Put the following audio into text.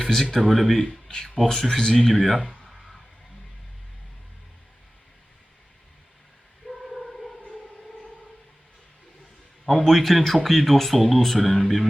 Fizik de böyle bir kickboksçu fiziği gibi ya. Ama bu ikilinin çok iyi dost olduğu söyleniyor.